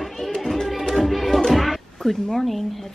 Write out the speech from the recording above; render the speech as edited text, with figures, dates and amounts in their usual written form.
Good morning, het